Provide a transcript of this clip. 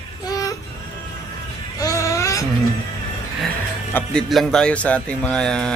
Update lang tayo sa ating mga